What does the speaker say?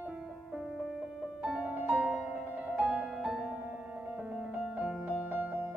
(no speech)